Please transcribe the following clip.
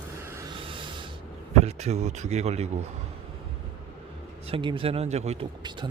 벨트 두 개 걸리고 생김새는 이제 거의 또 비슷한.